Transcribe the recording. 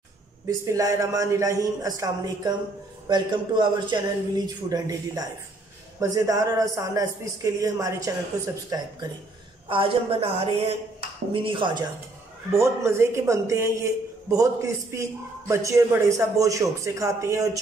बिस्मिल्लाहिर्रहमानिर्रहीम, अस्सलाम वालेकुम। Welcome to our channel Village Food and Daily Life। मज़ेदार और आसान रेसिपीज़ के लिए हमारे चैनल को सब्सक्राइब करें। आज हम बना रहे हैं मिनी ख्वाजा। बहुत मज़े के बनते हैं ये, बहुत क्रिस्पी, बच्चे और बड़े सब बहुत शौक से खाते हैं और।